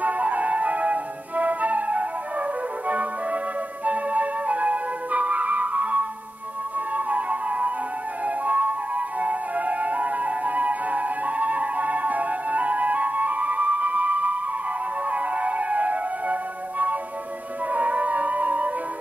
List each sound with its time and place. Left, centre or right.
0.0 s flute: right
6.9 s music: right